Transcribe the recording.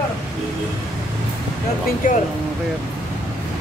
Adventure. Ang rear.